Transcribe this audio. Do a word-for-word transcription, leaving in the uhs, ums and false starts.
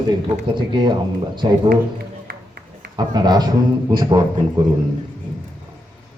পক্ষ থেকে আমরা চাইব আপনারা আসুন, পুষ্প অর্পণ করুন।